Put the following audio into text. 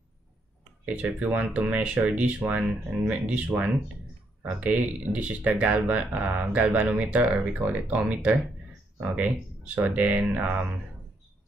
Okay, so if you want to measure this one and this one, okay, this is the galvanometer, or we call it ohmmeter. Okay, so then